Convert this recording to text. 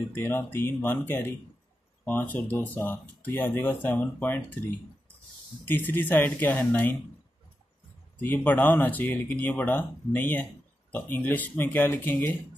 13, 3, 1 carry, 5 और 2 7, तो ये आ जाएगा 7.3। तीसरी साइड क्या है? 9, तो ये बड़ा होना चाहिए लेकिन ये बड़ा नहीं है, तो इंग्लिश में क्या लिखेंगे?